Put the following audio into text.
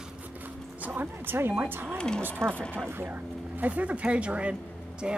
So I'm going to tell you, my timing was perfect right there. I threw the pager in.